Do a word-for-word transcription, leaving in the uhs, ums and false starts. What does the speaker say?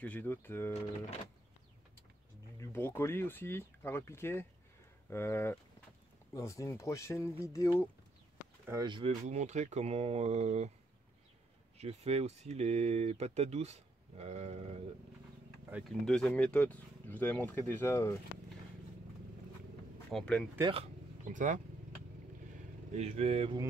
Que j'ai d'autre euh, du, du brocoli aussi à repiquer. Euh, dans une prochaine vidéo, euh, je vais vous montrer comment euh, je fais aussi les patates douces euh, avec une deuxième méthode. Je vous avais montré déjà euh, en pleine terre, comme ça. Et je vais vous